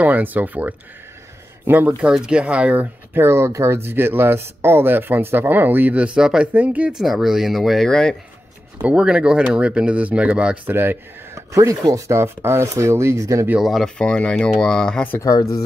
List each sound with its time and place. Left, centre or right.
0.0 s speech: right
1.9 s speech: centre
3.2 s speech: right; by 6.5 s centre
6.5 s speech: right
6.9 s speech: centre
8.8 s speech: centre
10.7 s speech: right
11.3 s speech: right
13.6 s speech: centre
13.8 s speech: centre